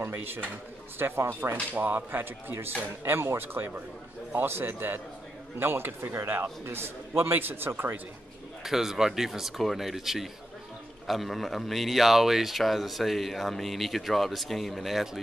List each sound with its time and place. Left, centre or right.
0.0 s a man's voice: right
1.8 s a man's voice: right
3.0 s a man's voice: right
8.6 s speech: centre